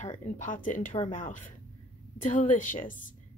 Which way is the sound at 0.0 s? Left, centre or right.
Left.